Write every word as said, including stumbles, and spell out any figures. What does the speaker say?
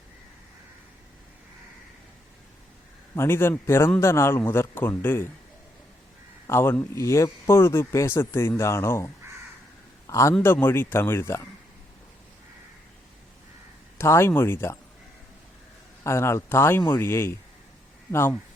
மனிதன் பிறந்த நாள் முதற்கொண்டு அவன் எப்பொழுது பேசத் தெரிந்தானோ அந்த மொழி தமிழ்தான், தாய்மொழிதான். அதனால் தாய்மொழியை நாம்.